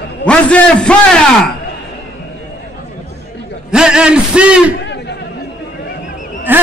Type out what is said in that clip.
Wazee fire! ANC.